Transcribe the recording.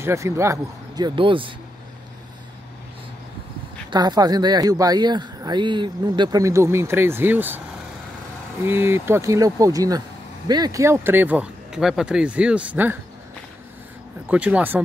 Jefinho do Argo, dia 12. Tava fazendo aí a Rio Bahia, aí não deu pra mim dormir em Três Rios. E tô aqui em Leopoldina. Bem aqui é o trevo, ó, que vai pra Três Rios, né? Continuação.